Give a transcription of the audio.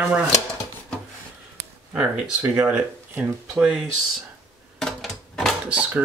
Camera. All right, so we got it in place. The screw.